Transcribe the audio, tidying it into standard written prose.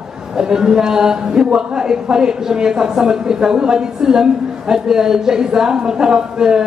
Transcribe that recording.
اللي هو قائد فريق جمعية عبد الصمد الكلفاوي، وغادي يتسلم هذه الجائزة من طرف.